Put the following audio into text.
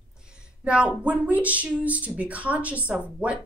Now, when we choose to be conscious of what